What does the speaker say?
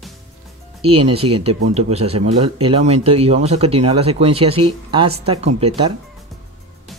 Y en el siguiente punto pues hacemos el aumento y vamos a continuar la secuencia así hasta completar.